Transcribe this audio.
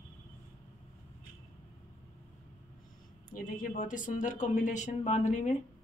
ये देखिए बहुत ही सुंदर कॉम्बिनेशन बांधनी में।